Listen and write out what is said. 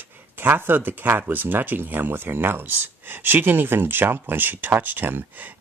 Cathode the cat was nudging him with her nose. She didn't even jump when she touched him.